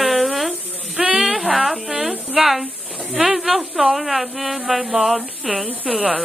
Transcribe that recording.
Be happy. Guys, this is a song that me and my mom sing together.